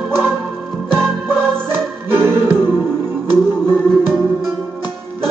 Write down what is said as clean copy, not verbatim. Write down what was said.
One that wasn't you.